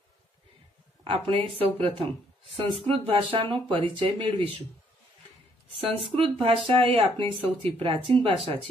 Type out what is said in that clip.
આપણે સૌપ્રથમ સંસ્કૃત ભાષાનો પરિચય મેળવીશું. સંસ્કૃત ભાષા એ આપણી સૌથી પ્રાચીન ભાષા છે.